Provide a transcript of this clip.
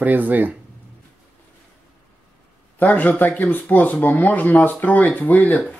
Фрезы. Также таким способом можно настроить вылет.